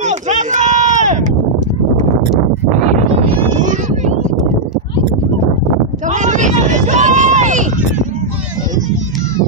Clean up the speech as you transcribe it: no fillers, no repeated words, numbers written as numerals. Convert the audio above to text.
Go, Henry. Go, Henry.